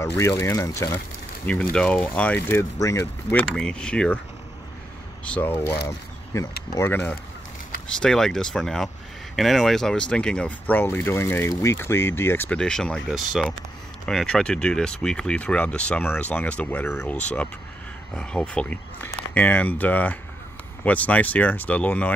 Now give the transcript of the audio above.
Reel in antenna, even though I did bring it with me here. So, you know, we're gonna stay like this for now. And anyways, I was thinking of probably doing a weekly DXpedition like this. So I'm gonna try to do this weekly throughout the summer as long as the weather holds up, hopefully. And what's nice here is the low noise.